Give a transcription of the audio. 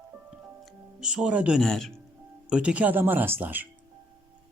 Sonra döner, öteki adama rastlar.